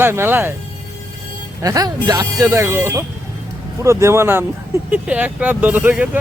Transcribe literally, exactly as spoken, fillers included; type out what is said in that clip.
মেলায় হ্যাঁ যাচ্ছে দেখো, পুরো দেবানন্দ একটা ধরে রেখেছে।